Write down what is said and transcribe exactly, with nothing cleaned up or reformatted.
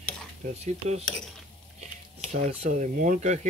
Pedacitos. Salsa de molcajete.